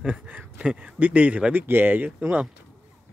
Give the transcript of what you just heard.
Biết đi thì phải biết về chứ, đúng không?